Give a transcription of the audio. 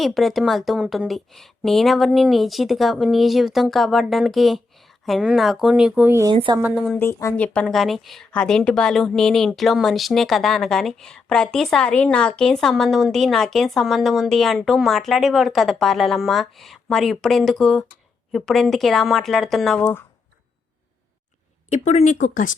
బ్రతిమాలుతూ ఉంటుంది. నేనెవరిని నీ జీవితం కాపాడడానికి? అయినా నాకు నీకు ఏం సంబంధం ఉంది అని చెప్పాను. కానీ అదేంటి బాలు, నేను ఇంట్లో మనిషినే కదా అనగానే ప్రతిసారి నాకేం సంబంధం ఉంది, నాకేం సంబంధం ఉంది అంటూ మాట్లాడేవాడు కదా పార్లలమ్మ, మరి ఇప్పుడెందుకు ఇలా మాట్లాడుతున్నావు? ఇప్పుడు నీకు కష్టం.